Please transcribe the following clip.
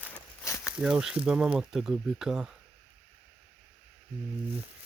Ja już chyba mam od tego byka.